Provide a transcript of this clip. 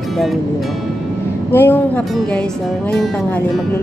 Ngayong hapon guys, or ngayong tanghali, magluluto